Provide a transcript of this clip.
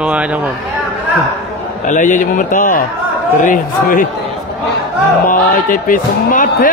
ហើយហ្នឹងបងឥឡូវយើងមកបន្តរៀងស្វីមកឲ្យចេញពីសមត្ថ។